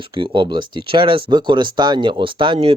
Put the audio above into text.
Області через використання останньою.